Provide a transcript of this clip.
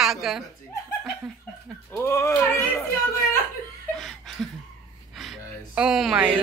Oh. Guys. Oh my.